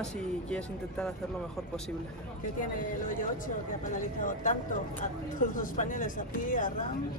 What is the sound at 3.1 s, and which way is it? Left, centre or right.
Speech, left.